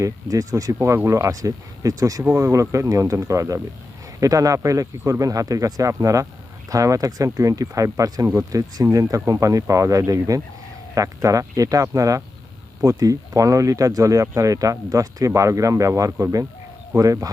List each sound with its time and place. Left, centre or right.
0.0 s speech: right